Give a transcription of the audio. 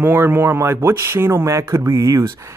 More and more, I'm like, what Shane O'Mac could we use?